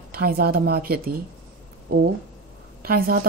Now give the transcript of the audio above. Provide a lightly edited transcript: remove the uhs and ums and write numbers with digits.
ထိုင်စားသမားဖြစ်သည်။အိုထိုင်စား။